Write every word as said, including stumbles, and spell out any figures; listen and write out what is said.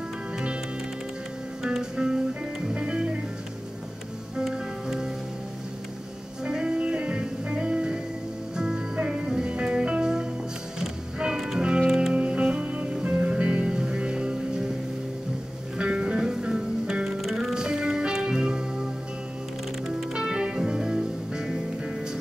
(no speech)